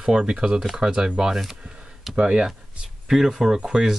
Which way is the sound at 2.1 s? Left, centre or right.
Right.